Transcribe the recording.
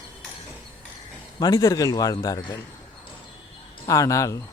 மனிதர்கள் வாழ்ந்தார்கள். ஆனால்